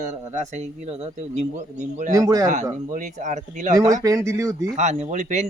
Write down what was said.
रासायनिक दिलं होतं ते निंबोळी निंबोळी अर्क. निंबोळीचा अर्क दिला होता. निंबोळी पेंट दिली होती. हा, निंबोळी पेन.